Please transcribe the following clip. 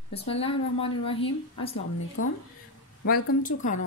Bismillahirrahmanirrahim. Assalamu alaikum. Welcome to Khana.